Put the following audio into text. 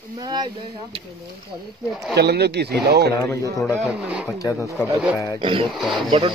چلن دیو، گھیسی لاؤ۔ कड़ाह में जो थोड़ा सा बचा था उसका बकाया वो। बटर।